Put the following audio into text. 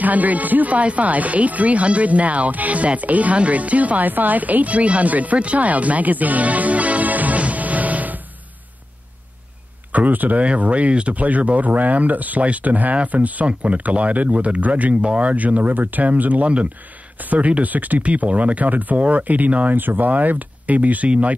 800-255-8300 now. That's 800-255-8300 for Child Magazine. Crews today have raised a pleasure boat rammed, sliced in half, and sunk when it collided with a dredging barge in the River Thames in London. 30 to 60 people are unaccounted for. 89 survived. ABC Night.